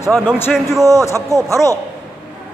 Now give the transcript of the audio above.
자, 명치 힘주고 잡고 바로.